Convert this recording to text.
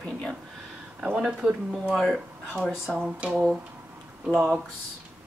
Opinion. I want to put more horizontal logs.